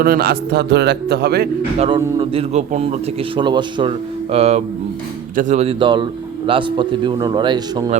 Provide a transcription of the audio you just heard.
আস্থা ধরে রাখতে হবে, কারণ দীর্ঘ 15 থেকে 16 বছর জাতীয়তাবাদী দল রাজপথে বিভিন্ন লড়াই সংগ্রাম।